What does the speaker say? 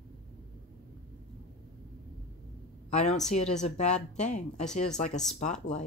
I don't see it as a bad thing. I see it as like a spotlight.